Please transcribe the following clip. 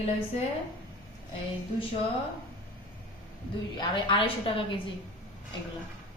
হয়েছে এই 200 250 টাকা কেজি এগুলা।